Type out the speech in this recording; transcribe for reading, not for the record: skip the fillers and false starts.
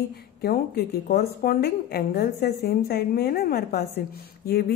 क्यों? क्योंकि corresponding angles है, सेम साइड में है ना हमारे पास। ये भी।